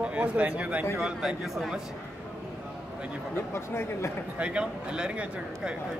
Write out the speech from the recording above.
Thank you, thank you all, thank you so much, thank you for ഭക്ഷണം കഴിക്കണില്ലേ? കഴിക്കണം, എല്ലാവരും കഴിച്ചു.